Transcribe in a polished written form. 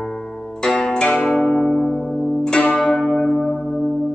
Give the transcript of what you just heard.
(no speech)